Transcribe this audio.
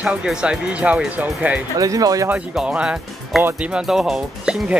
抽叫細 B 抽 is OK。你知唔知我一開始講咧，我話點樣都好，千祈。